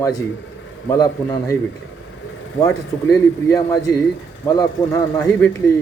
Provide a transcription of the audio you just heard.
माझी मला पुन्हा नाही भेटली. वाट चुकलेली प्रिया माझी मला पुन्हा नाही भेटली.